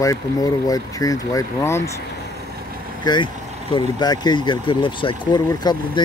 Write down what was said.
Wiper motor, wiper trans, wiper arms. Okay, go to the back here, you got a good left side quarter with a couple of